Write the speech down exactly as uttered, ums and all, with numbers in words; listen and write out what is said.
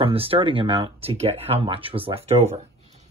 From the starting amount to get how much was left over.